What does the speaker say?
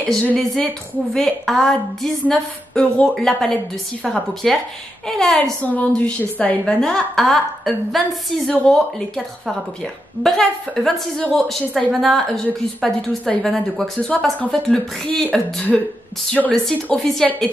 Je les ai trouvées à 19 € la palette de 6 fards à paupières. Et là, elles sont vendues chez Stylevana à 26 € les 4 fards à paupières. Bref, 26 € chez Stylevana, je n'accuse pas du tout Stylevana de quoi que ce soit parce qu'en fait le prix sur le site officiel est